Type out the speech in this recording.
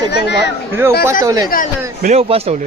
एकदम मी उपास ठेवले, मी उपास ठेवले.